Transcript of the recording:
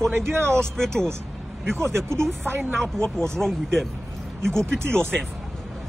For Nigerian hospitals because they couldn't find out what was wrong with them. You go pity yourself.